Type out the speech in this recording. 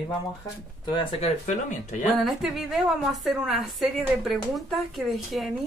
Vamos a dejar, te voy a sacar el pelo mientras, ¿ya? Bueno, en este video vamos a hacer una serie de preguntas que dejé en